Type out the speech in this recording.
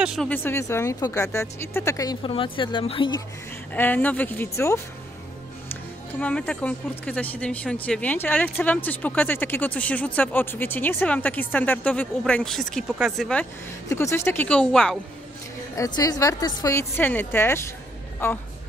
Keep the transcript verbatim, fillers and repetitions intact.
Też lubię sobie z Wami pogadać. I to taka informacja dla moich e, nowych widzów. Tu mamy taką kurtkę za siedemdziesiąt dziewięć, ale chcę Wam coś pokazać takiego, co się rzuca w oczy. Wiecie, nie chcę Wam takich standardowych ubrań wszystkich pokazywać, tylko coś takiego wow, co jest warte swojej ceny też. O,